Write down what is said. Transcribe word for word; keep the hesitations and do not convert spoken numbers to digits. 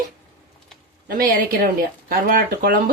நம்ம இறக்கிற வேண்டிய கருவாட்டு குழம்பு.